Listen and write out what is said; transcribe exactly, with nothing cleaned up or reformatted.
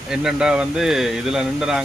என்னண்டா வந்து இதில் நின்று.